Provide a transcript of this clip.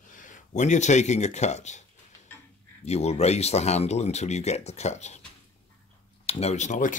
When you're taking a cut, you will raise the handle until you get the cut. Now, it's not a